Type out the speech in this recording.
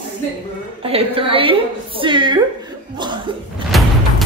Okay, 3, 2, 1.